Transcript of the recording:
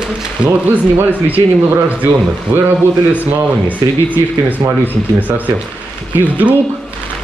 Но вот вы занимались лечением новорожденных, вы работали с мамами, с ребятишками, с малюсенькими совсем. И вдруг